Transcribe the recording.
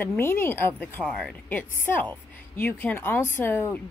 The meaning of the card itself. You can also